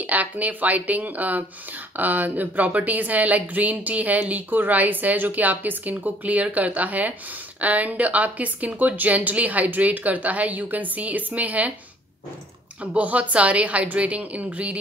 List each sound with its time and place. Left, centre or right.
0.0 s speech: right
12.8 s speech: right